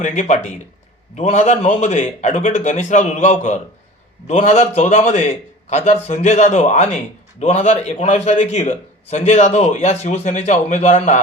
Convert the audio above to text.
रेंगे पाटील, 2009मध्ये ॲडव्होकेट गणेशराव दुधगावकर, 2014मध्ये खासदार संजय जाधव आणि 2019ला देखील संजय जाधव या शिवसेनेच्या उमेदवारांना.